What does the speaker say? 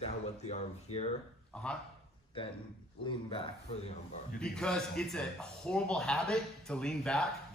Down with the arm here, then lean back for the armbar? Because it's a horrible habit to lean back.